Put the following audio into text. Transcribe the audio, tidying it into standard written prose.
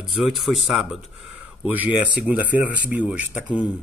18 foi sábado. Hoje é segunda-feira, recebi hoje. Está com.